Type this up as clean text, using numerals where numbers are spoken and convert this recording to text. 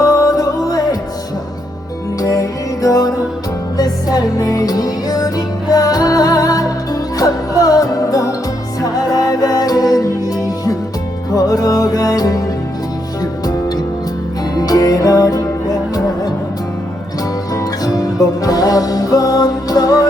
외쳐 내일도 내 삶의 이유니까 한 번 더 살아가는 이유, 걸어가는 이유, 그게 너니까. 1000번 10,000번.